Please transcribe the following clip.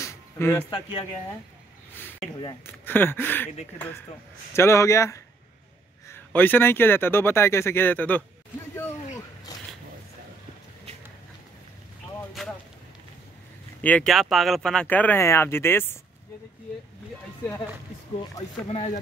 व्यवस्था किया गया है। हो जाए। ये देखिए दोस्तों, चलो हो गया। ऐसे नहीं किया जाता, दो बताए कैसे किया जाता, दो। ये क्या पागलपना कर रहे हैं आप जितेश। ये देखिए, ये ऐसे है, इसको ऐसे बनाया जाता।